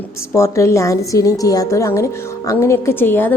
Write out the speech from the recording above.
പോർട്ടലിൽ land seeding ചെയ്യാത്തവർ, അങ്ങനെയൊക്കെ ചെയ്യാതെ.